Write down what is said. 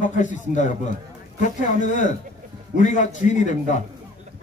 할 수 있습니다, 여러분. 그렇게 하면은 우리가 주인이 됩니다.